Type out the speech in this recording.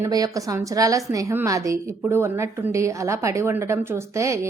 81 సంవత్సరాల స్నేహం మాది. ఇప్పుడు ఉన్నట్టుండి అలా పడి ఉండడం చూస్తే.